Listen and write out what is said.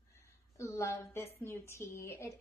Love this new tee. It